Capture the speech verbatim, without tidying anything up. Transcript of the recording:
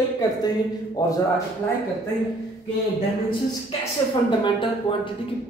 करते हैं और ज़रा अप्लाई करते हैं कि डायमेंशंस कैसे फंडामेंटल क्वांटिटी की।